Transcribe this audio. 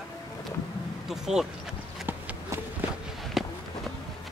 To 4.